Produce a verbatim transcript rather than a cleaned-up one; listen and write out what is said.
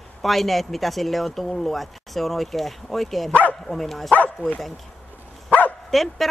paineet, mitä sille on tullut. Että se on oikein, oikein hyvä ominaisuus kuitenkin. Tempera.